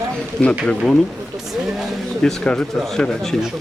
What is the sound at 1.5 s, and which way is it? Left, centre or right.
Speech, centre.